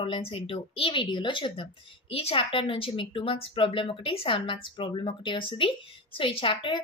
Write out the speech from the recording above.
Problems ఏంటో ఈ వీడియోలో చూద్దాం. ఈ చాప్టర్ నుంచి మీకు 2 మార్క్స్ ప్రాబ్లం ఒకటి, 7 మార్క్స్ ప్రాబ్లం ఒకటి వస్తుంది. సో ఈ చాప్టర్.